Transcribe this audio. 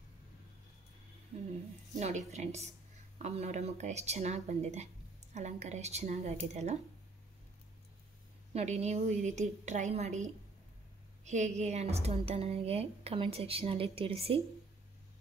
ನೋಡಿ ಫ್ರೆಂಡ್ಸ್, ಅಮ್ಮನವರ ಮುಖ ಎಷ್ಟು ಚೆನ್ನಾಗಿ ಬಂದಿದೆ, ಅಲಂಕಾರ ಎಷ್ಟು ಚೆನ್ನಾಗಾಗಿದೆ ಅಲ್ಲ. ನೋಡಿ, ನೀವು ಈ ರೀತಿ ಟ್ರೈ ಮಾಡಿ ಹೇಗೆ ಅನ್ನಿಸ್ತು ಅಂತ ನನಗೆ ಕಮೆಂಟ್ ಸೆಕ್ಷನಲ್ಲಿ ತಿಳಿಸಿ.